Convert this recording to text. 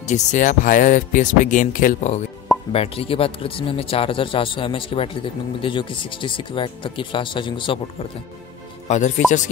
जिससे आप higher FPS पे गेम खेल पाओगे। बैटरी की बात करें तो इसमें हमें 4400 mAh की बैटरी देखने को मिलती है, जो कि 66 वाट तक की फ्लैश चार्जिंग को सपोर्ट करते हैं। अदर फीचर्स की।